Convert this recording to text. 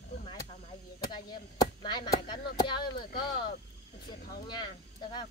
Cứ mãi pháo mãi gì tôi ca mãi mãi cắn nó kéo mà có thiệt thòi nha.